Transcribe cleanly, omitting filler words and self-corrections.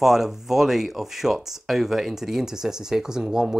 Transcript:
Fired a volley of shots over into the intercessors here, causing one